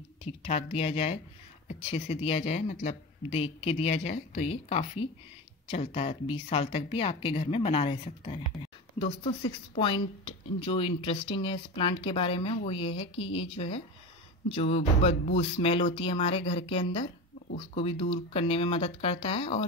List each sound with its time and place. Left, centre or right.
0.2 s speech: left